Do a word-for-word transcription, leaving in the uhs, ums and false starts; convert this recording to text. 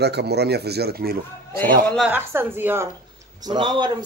رأيك يا ام رانيا في زيارة ميلو؟ صراحة والله أحسن زيارة. صراحة. منور.